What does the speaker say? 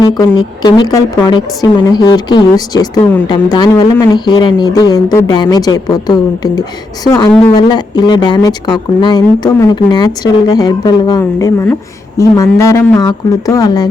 కొన్ని chemical products మన హెయిర్కి యూస్ చేస్తూ ఉంటాం. దానివల్ల మన హెయిర్ అనేది ఎంతో డ్యామేజ్ అయిపోతూ ఉంటుంది. సో అందువల్ల ఇలా డ్యామేజ్ కాకుండా ఎంతో మనకు న్యాచురల్గా హెర్బల్గా ఉండే మనం ఈ మందారం ఆకులతో అలాగే.